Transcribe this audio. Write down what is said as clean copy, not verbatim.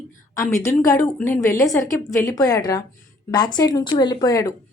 ఆ మిథున్ గాడు నేను వెళ్ళేసరికి వెళ్ళిపోయాడురా, బ్యాక్ సైడ్ నుంచి వెళ్ళిపోయాడు.